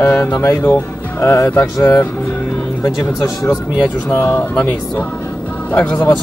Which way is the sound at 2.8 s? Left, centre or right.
Left.